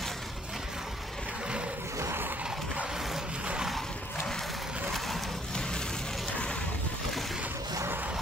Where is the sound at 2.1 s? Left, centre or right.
Right.